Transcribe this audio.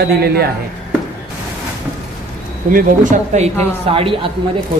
दिलेली आहे. तुम्ही बघू शकता इथे साडी आतमध्ये.